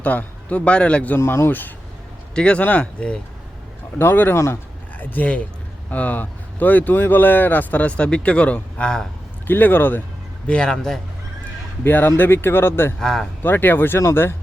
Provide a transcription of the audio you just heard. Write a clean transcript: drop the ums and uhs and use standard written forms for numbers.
তা তুঁই ভাইরাল একজন মানুষ, ঠিক আছে না? জি। ডঁর গরি হঅ না। জি। তই তুঁই বলে রাস্তা রাস্তা ভিক্ষা গরো। হ্যাঁ। কিল্লাই গরো দে? বিয়ারাম দে। বিয়ারাম দে ভিক্ষা গরো দে? হ্যাঁ। তোঁয়ারে টিয়া ফইসা ন দে?